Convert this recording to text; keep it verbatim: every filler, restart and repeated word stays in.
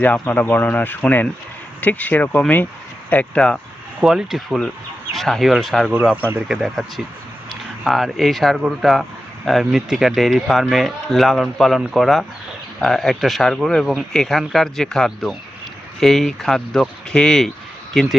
যে আপনারা বর্ণনা শুনেন, ঠিক সেরকমই একটা কোয়ালিটিফুল শাহিওয়াল ষাঁড় গরু আপনাদেরকে দেখাচ্ছি। আর এই ষাঁড় গরুটা মৃত্তিকা ডেইরি ফার্মে লালন পালন করা একটা ষাঁড় গরু এবং এখানকার যে খাদ্য, এই খাদ্য খেয়েই কিন্তু।